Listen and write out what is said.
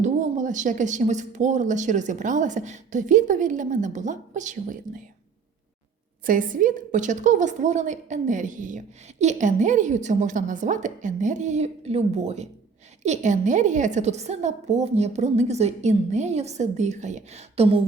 Думала, що якось чимось впоралася, чи розібралася, то відповідь для мене була очевидною. Цей світ початково створений енергією, і енергію цю можна назвати енергією любові. І енергія ця тут все наповнює, пронизує і нею все дихає. Тому